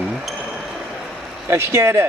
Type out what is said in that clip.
Ještě jeden.